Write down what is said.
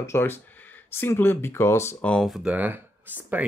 Choice, simply because of the space.